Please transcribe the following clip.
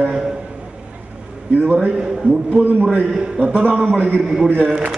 இதுவரை 30 முறை இரத்த தானம் வழங்கியிருக்கக்கூடிய.